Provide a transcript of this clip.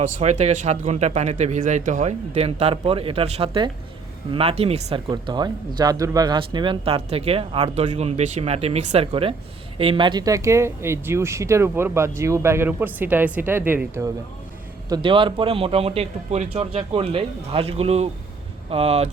6 থেকে 7 ঘন্টা পানিতে ভিজাইতে হয়। দেন তারপর এটার সাথে মাটি মিক্সার করতে হয়। যা দূর্বা ঘাস নেবেন তার থেকে 8-10 গুণ বেশি মাটি মিক্সার করে এই মাটিটাকে এই জিও শিটের উপর বা জিও ব্যাগের উপর ছিটায় ছিটায় দিয়ে দিতে হবে। তো দেওয়ার পরে মোটামুটি একটু পরিচর্যা করলেই ঘাসগুলো।